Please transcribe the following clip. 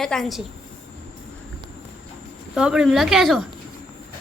હેતાંશી ચોપડીમાં લખે છો?